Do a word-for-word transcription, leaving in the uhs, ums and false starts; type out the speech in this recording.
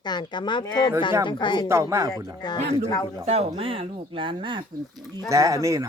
การก็มาโทมกัน เออย่ำ จังค่อย ลูกเต้ามาพุ่นน่ะ จ้ะ ยามลูกเต้ามาลูกหลานมาพุ่น แต่อันนี้นะ